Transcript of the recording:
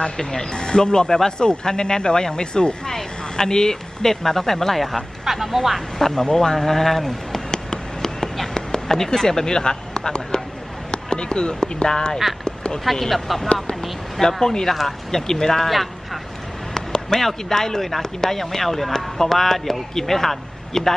ติเป็นไง รวมๆแปลว่าสุกถ้าแน่นๆแปลว่ายังไม่สุก ใช่ค่ะ อันนี้เด็ดมาตั้งแต่เมื่อไหร่อะคะ ตัดมาเมื่อวาน ตัดมาเมื่อวาน เนี่ย อันนี้คือเสียงแบบนี้เหรอคะฟังนะครับ อันนี้คือกินได้ อ่ะ โอเค ถ้ากินแบบกรอบนอกอันนี้ แล้วพวกนี้นะคะ ยังกินไม่ได้ ยังค่ะ ไม่เอากินได้เลยนะ กินได้ยังไม่เอาเลยนะ เพราะว่าเดี๋ยวกินไม่ทัน กินได้